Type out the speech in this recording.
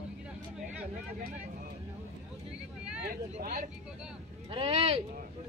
अरे।